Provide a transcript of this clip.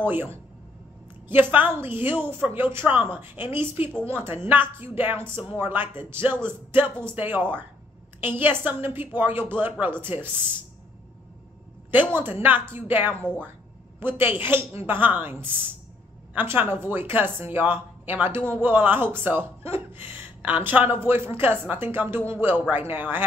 Oil. You finally healed from your trauma, and these people want to knock you down some more like the jealous devils they are. And yes, some of them people are your blood relatives. They want to knock you down more with their hating behinds. I'm trying to avoid cussing, y'all. Am I doing well? I hope so. I'm trying to avoid from cussing. I think I'm doing well right now. I